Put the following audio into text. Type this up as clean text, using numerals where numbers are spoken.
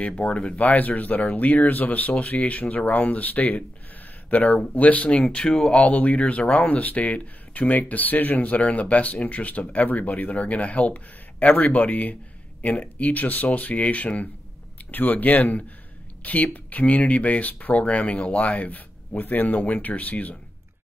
Board of Advisors that are leaders of associations around the state, that are listening to all the leaders around the state to make decisions that are in the best interest of everybody, that are going to help everybody in each association to, again, keep community-based programming alive within the winter season.